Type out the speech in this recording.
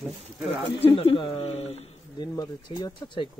చిన్న దీన్ని మాత్రం చేయొచ్చా చేయకూడదు?